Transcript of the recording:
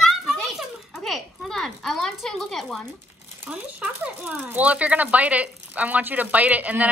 Okay, hold on. I want to look at one. I want the chocolate one. Well, if you're going to bite it, I want you to bite it and then